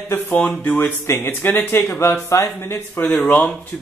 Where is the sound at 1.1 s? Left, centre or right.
Left.